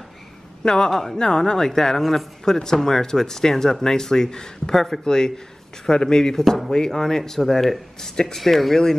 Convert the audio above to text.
No, no, not like that. I'm going to put it somewhere so it stands up nicely, perfectly. Try to maybe put some weight on it so that it sticks there really